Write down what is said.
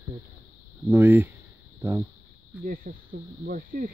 Ну и там. 10 штук больших.